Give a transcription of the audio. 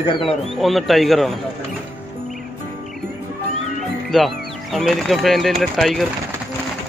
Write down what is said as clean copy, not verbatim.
ഒന്ന് ടൈഗറാണ്. ഇതാ American ഫാന്റൈലിന്റെ tiger.